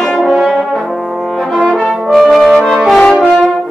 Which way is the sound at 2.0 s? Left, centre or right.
Centre.